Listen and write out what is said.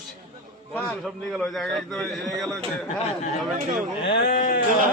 সব নিয়ে গেল, ওই জায়গায় একদম এনে গেল যে।